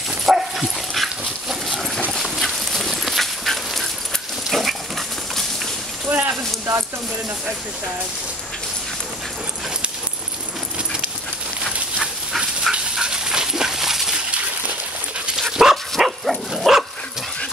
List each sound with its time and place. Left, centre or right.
0.2 s dog: centre
6.0 s a sound: right
11.6 s dog: centre
15.5 s dog: centre